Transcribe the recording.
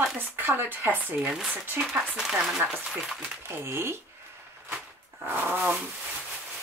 Like this coloured Hessian, so 2 packs of them, and that was 50p.